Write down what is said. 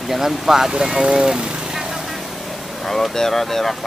Jangan Pak, aturan Om. Kalau daerah-daerah.